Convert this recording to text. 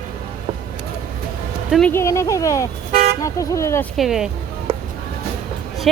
তুমি কি এখানে খাইবে না কুসুলের রস খাইবে?